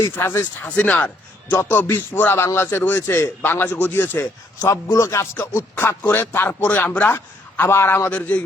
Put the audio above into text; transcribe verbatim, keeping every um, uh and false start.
Fascist হাসিনার যত বিস্ফোরা বাংলাদেশে রয়েছে, বাংলাদেশে গজিয়েছে, সবগুলোকে আজকে উৎখাত করে তারপরে আমরা আবার আমাদের যে।